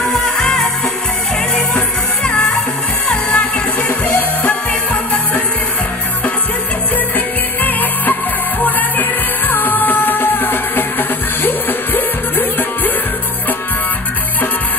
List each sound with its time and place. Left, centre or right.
0.0 s music: left
2.2 s music: left
7.6 s music: left